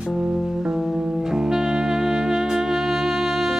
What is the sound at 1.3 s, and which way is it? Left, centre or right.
Music, centre.